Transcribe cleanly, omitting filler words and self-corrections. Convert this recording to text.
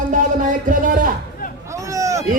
ನಾಯಕರದಾರ. ಈ.